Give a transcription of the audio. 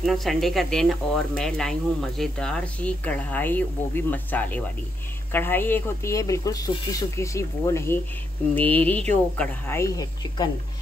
ना संडे का दिन और मैं लाई हूँ मज़ेदार सी कढ़ाई, वो भी मसाले वाली। कढ़ाई एक होती है बिल्कुल सूखी सूखी सी, वो नहीं, मेरी जो कढ़ाई है चिकन।